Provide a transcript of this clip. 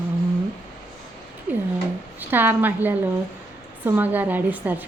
Star మహిళలో Suma గారు ఆడిస్తారు.